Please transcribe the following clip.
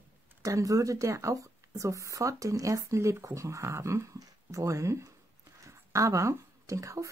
Dann würde der auch sofort den ersten Lebkuchen haben wollen. Aber den kaufe